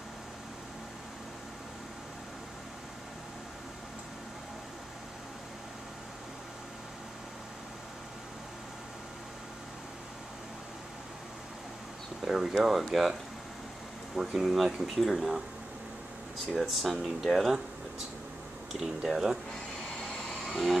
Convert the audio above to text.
So there we go, I've got working with my computer now. You can see that's sending data, it's getting data, and